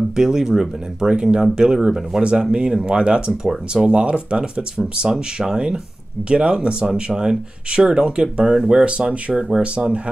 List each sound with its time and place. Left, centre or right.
0.1 s speech: centre